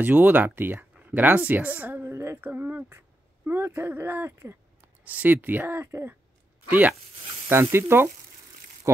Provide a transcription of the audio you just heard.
Ayuda, tía. Gracias. Agradezco mucho. Muchas gracias. Sí, tía. Gracias. Tía, tantito.